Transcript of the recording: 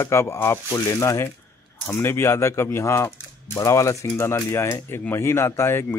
Cup आपको लेना है। हमने भी आधा कप यहाँ बड़ा वाला सिंगदाना लिया है। एक महीन आता है, एक।